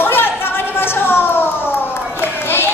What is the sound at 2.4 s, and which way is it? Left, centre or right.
Music, left.